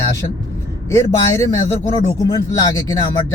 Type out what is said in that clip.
আসেন। এর বাইরে মেজর কোনো ডকুমেন্টস লাগে কিনা আমার।